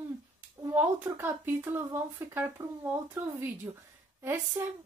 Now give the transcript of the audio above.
um outro capítulo, vão ficar para um outro vídeo. Esse é